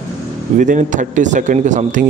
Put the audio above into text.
With in 30 second के something.